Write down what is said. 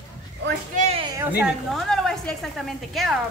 O es que, o sea, no le voy a decir exactamente qué va.